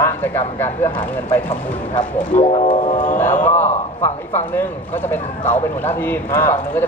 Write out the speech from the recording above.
กิจกรรมการเพื่อหาเงินไปทำบุญครับผม แล้วก็ฝั่งอีกฝั่งหนึ่งก็จะเป็นเต๋าเป็นหัวหน้าทีมอีกฝั่งหนึ่งก็จะ